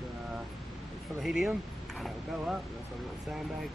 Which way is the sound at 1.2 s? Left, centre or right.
Centre.